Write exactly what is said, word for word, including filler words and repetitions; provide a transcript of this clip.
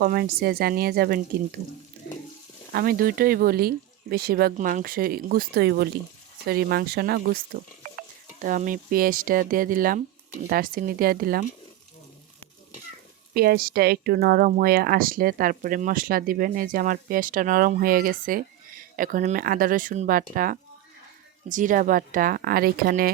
কমেন্টসে জানিয়ে যাবেন কিন্তু। আমি দুটোই বলি, বেশিরভাগ মাংস গুস্তই বলি, সরি মাংস না গুস্ত। তো আমি পেঁয়াজটা দিয়ে দিলাম, দারচিনি দিয়ে দিলাম। পেঁয়াজটা একটু নরম হয়ে আসলে তারপরে মশলা দিবেন। এই যে আমার পেঁয়াজটা নরম হয়ে গেছে, এখন আমি আদা রসুন বাটা, জিরা বাটা আর এখানে।